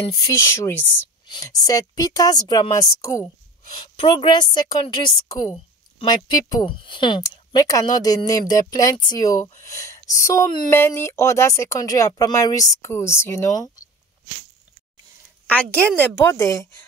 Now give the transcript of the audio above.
And Fisheries, St. Peter's Grammar School, Progress Secondary School. My people, make I not the name, there plenty oh. So many other secondary and primary schools, you know. Agenebode.